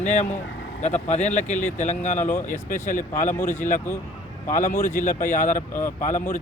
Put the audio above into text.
అన్యాయము గత 10 ఏళ్ళకెళ్ళి తెలంగాణలో ఎస్పెషల్లీ పాలమూరు జిల్లాపై పాలమూరు.